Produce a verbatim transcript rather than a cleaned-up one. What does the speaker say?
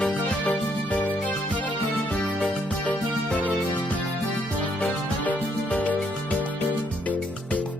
(no speech)